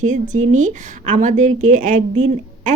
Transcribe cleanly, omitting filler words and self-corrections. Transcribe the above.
যিনি আমাদেরকে একদিন।